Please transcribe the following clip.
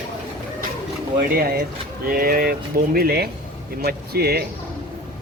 वडी आहेत, हे बोंबील आहे, ही मच्छी आहे.